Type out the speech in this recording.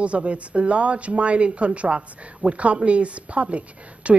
Of its large mining contracts with companies public to